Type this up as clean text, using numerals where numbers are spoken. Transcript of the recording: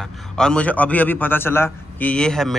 और मुझे अभी अभी पता चला कि ये है।